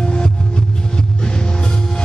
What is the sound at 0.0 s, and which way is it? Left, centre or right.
Music, left.